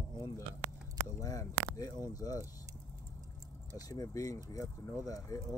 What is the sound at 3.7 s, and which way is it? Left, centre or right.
Speech, left.